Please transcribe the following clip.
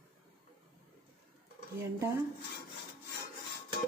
ஏண்டா?